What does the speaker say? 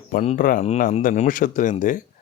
பண்ணுற அந்த நிமிஷத்துலேருந்தே.